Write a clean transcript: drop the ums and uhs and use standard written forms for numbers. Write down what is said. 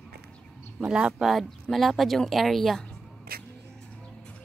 Malapad. Malapad yung area.